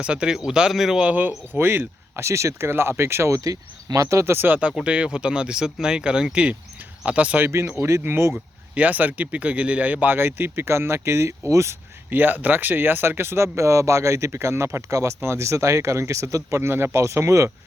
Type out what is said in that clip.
कसा तरी उदरनिर्वाह होईल अशी शेतकऱ्याला अपेक्षा होती. मात्र तसं आता कुठे होताना दिसत नाही, कारण की आता सोयाबीन, उडीद, मूग यासारखी पिकं गेलेली आहे. बागायती पिकांना, केळी, ऊस या द्राक्ष यासारख्यासुद्धा बागायती पिकांना फटका बसताना दिसत आहे, कारण की सतत पडणाऱ्या पावसामुळं.